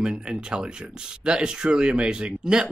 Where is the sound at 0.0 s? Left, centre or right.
Centre.